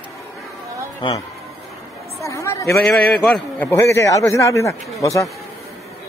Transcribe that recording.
হ্যাঁ, এবার এবার এবার কর, হয়ে গেছে, আর বেশি না, আর বেশি না, বসা।